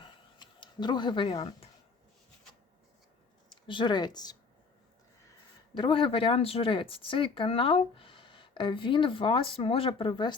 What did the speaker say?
Другий варіант. Жрець. Другий варіант — жрець. Цей канал, він вас може привести.